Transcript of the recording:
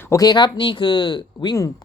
โอเคครับ นี่คือวิ่ง